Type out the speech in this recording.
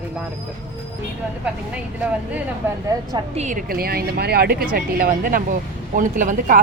மாதிரிலாம் இருக்குது. இது வந்து பார்த்திங்கன்னா இதில் வந்து நம்ம அந்த சட்டி இருக்கு இல்லையா, இந்த மாதிரி அடுக்கு சட்டியில் வந்து நம்ம ஒன்றுத்தில் வந்து.